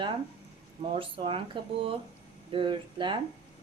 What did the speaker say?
Mor soğan kabuğu, böğürtlen.